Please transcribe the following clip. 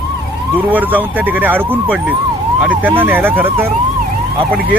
दूरवर जाऊन त्या ठिकाणी अडकून पडलीत आणि त्यांना न्यायला खरं तर आपण गेलो.